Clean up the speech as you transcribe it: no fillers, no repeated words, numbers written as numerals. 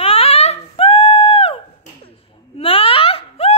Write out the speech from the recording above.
Ma!